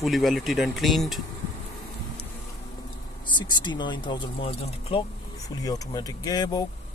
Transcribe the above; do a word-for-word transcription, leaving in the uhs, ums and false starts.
Fully valeted and cleaned. sixty-nine thousand miles on the clock, fully automatic gearbox.